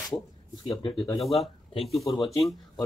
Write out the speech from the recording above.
आपको इसकी अपडेट देता जाऊंगा। Thank you for watching. और।